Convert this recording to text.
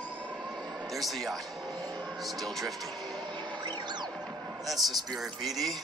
There's the yacht. Still drifting. That's the spirit, BD.